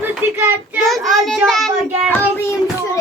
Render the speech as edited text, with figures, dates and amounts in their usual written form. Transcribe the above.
Çıkartacağız. Göz önünden alayım şuraya.